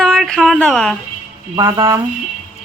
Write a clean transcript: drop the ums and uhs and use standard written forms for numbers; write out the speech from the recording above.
আমার খাওয়া দাওয়া। বাদাম।